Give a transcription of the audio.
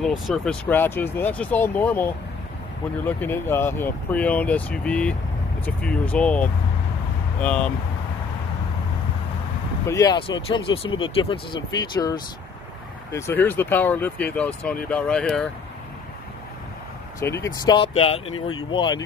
Little surface scratches. That's just all normal when you're looking at you know, pre-owned SUV. It's a few years old. But yeah, so in terms of some of the differences in features, and so here's the power liftgate that I was telling you about right here. So you can stop that anywhere you want. You